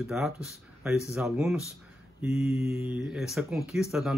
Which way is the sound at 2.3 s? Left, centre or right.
Centre.